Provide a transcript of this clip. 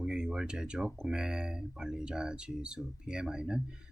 미국의 6월 제조업 구매 관리자 지수 PMI는